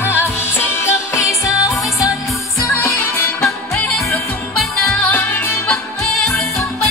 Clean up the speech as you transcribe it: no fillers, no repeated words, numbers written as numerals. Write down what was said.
ฉันกับพี่สาวไม่สนใจ ฟังเพลงลูกทุ่งบ้านนา ฟังเพลงลูกทุ่งบ้าน